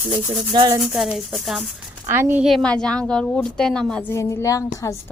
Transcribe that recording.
इकडे दळण करायचं काम. आणि हे माझ्या अंगावर उडतंय ना माझं, ह्यानी लय अंग खाजतं.